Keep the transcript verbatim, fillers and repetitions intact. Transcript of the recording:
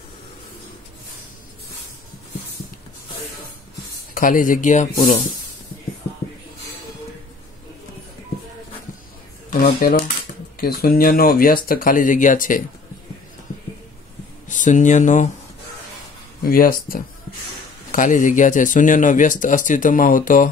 ખાલી જગ્યા પૂરો. એમાં પેલો કે શૂન્યનો વ્યસ્ત ખાલી જગ્યા છે. શૂન્યનો વ્યસ્ત ખાલી જગ્યા છે. શૂન્યનો વ્યસ્ત અસ્તિત્વમાં હોતો.